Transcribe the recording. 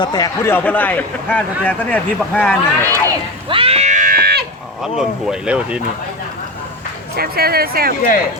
แตกผู้เดียวบ่ไรห้าสแตกตอนนี้ดีบักห้านี่ อ๋อหล่นห่วยเร็วที่นี่ แซ่บแซ่บแซ่บแซ่บ เย้